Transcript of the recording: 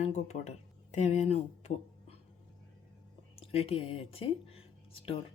Mango powder, தேவையான உப்பு. Ready ஆயாச்சு. ஸ்டோர்.